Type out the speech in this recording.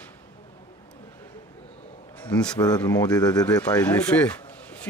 بالنسبة لهذا الموديل هذا les tailles اللي فيه.